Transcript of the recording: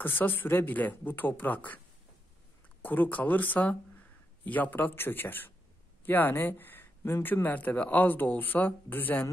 Kısa süre bile bu toprak kuru kalırsa yaprak çöker. Yani mümkün mertebe az da olsa düzenli.